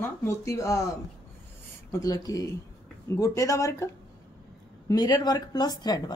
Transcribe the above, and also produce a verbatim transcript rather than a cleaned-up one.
موتی، مطلب کہ گوٹے دا work، mirror work plus thread work.